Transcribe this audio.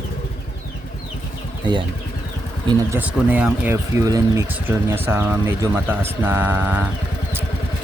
Ayan. In-adjust ko na yung air fuel and mixture niya sa medyo mataas na.